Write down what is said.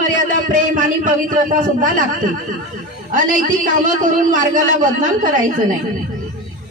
मर्यादा, प्रेम आणि पवित्रता सुद्धा लागते. अनैतिक कामं करून मार्गाला बदनाम करायचं नाही.